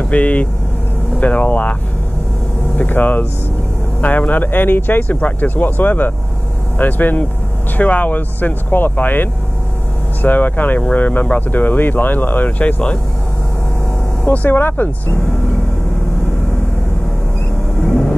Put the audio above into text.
Be a bit of a laugh because I haven't had any chasing practice whatsoever, and it's been 2 hours since qualifying, so I can't even really remember how to do a lead line, let alone a chase line. We'll see what happens.